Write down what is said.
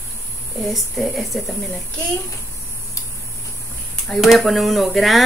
Este también aquí. Ahí voy a poner uno grande.